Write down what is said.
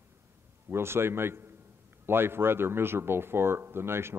we'll say, make life rather miserable for the National